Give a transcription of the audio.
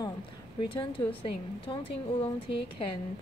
Return to theme. Tongting Oolong tea can